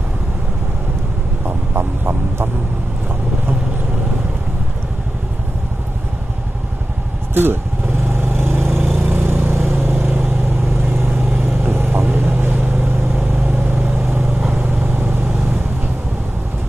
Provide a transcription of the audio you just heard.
Pam pam pam pam pam pam. Betul. Pam.